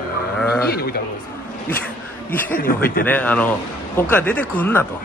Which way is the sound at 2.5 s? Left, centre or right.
Left.